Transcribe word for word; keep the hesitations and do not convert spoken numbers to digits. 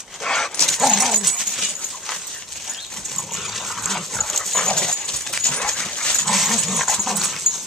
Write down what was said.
(no speech)